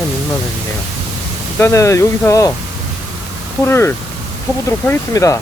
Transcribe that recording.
한 6만원이네요. 일단은 여기서 콜을 타보도록 하겠습니다.